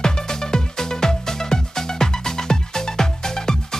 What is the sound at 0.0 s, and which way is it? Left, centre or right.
Music, centre.